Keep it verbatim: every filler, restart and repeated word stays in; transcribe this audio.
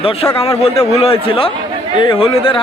দর্শক, আমার বলতে ভুল হয়েছিল, এই হলুদের।